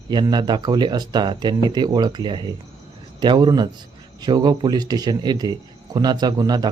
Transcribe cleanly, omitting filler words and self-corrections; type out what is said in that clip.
यांना दाखवले असता त्यांनी ते ओळखले आहे. त्यावरूनच शेवगाव पोलीस स्टेशन येथे खुनाचा गुन्हा दाखल.